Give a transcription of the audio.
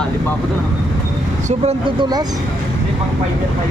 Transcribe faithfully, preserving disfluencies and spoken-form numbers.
Lipa ako doon. Sobrang tutulas. Hindi, pang fighter.